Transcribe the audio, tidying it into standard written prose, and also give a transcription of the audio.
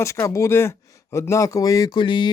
Буде однакової колії.